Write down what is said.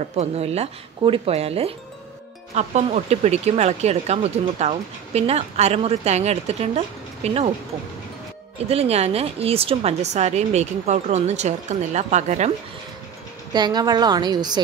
കുഴപ്പമൊന്നുമില്ല. കൂടിപ്പോയാൽ അപ്പം ഒട്ടിപ്പിടിക്കും, ഇളക്കിയെടുക്കാൻ ബുദ്ധിമുട്ടാവും. പിന്നെ അരമുറി തേങ്ങ എടുത്തിട്ടുണ്ട്, പിന്നെ ഉപ്പും. ഇതിൽ ഞാൻ ഈസ്റ്റും പഞ്ചസാരയും ബേക്കിംഗ് പൗഡറും ഒന്നും ചേർക്കുന്നില്ല. പകരം തേങ്ങാവെള്ളമാണ് യൂസ്.